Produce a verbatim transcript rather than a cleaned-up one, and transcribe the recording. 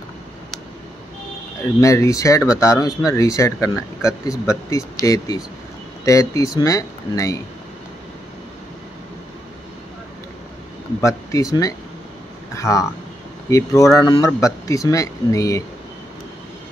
मैं रीसेट बता रहा हूँ, इसमें रीसेट करना है। इकतीस बत्तीस तैंतीस, तैंतीस में नहीं, बत्तीस में, हाँ ये प्रोरा नंबर बत्तीस में नहीं है।